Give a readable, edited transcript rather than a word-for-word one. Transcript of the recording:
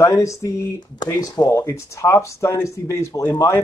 Dynasty Baseball. It's Topps Dynasty Baseball. In my